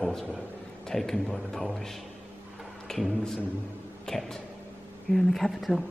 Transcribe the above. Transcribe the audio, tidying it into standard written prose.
Were taken by the Polish kings and kept. Here in the capital.